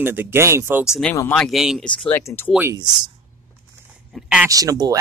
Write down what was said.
Of the game, folks. The name of my game is collecting toys and actionable.